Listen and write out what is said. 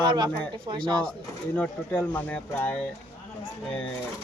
মানে ইনো টোটাল মানে প্রায়।